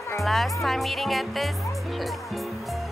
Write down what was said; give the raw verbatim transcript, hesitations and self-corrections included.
Last time eating at this place.